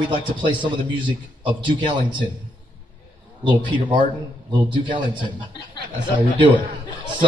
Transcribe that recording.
We'd like to play some of the music of Duke Ellington. Little Peter Martin, little Duke Ellington. That's how we do it.